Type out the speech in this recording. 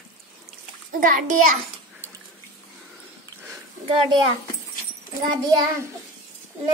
ଗାଡ଼ିଆ, ଗାଡ଼ିଆ, ଗାଡ଼ିଆ।